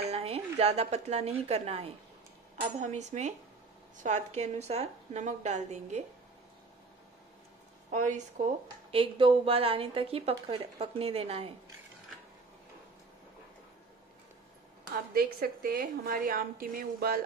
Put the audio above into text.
डालना है, ज़्यादा पतला नहीं करना है। अब हम इसमें स्वाद के अनुसार नमक डाल देंगे और इसको 1-2 उबाल आने तक ही पकने देना है। आप देख सकते हैं हमारी आमटी में उबाल